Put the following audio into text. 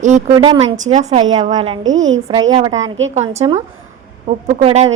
ఇవి కూడా మంచిగా ఫ్రై అవ్వాలండి. ఈ ఫ్రై అవ్వడానికి కొంచెము ఉప్పు కూడా.